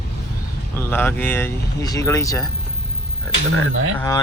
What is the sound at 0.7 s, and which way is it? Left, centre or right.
Speech, centre.